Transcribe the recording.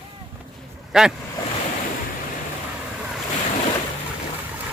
Kan?